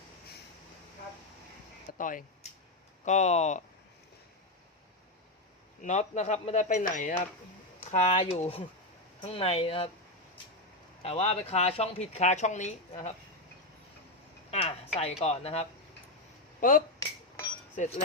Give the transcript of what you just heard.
ครับ ต่อย ก็ น็อตนะครับไม่ได้ไปไหนนะครับ คาอยู่ ข้างในนะครับ แต่ว่าไปคาช่องผิดคาช่องนี้นะครับ ใส่ก่อนนะครับ ปุ๊บ เสร็จแล้ว